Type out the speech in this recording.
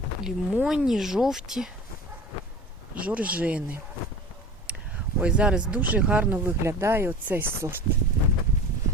Лімонні, жовті жоржини. Ой, зараз дуже гарно виглядає оцей сорт.